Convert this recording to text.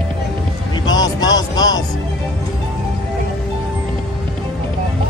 Any balls, balls, balls.